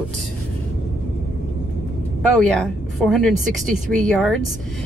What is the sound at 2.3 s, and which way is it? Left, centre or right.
A woman's voice, centre.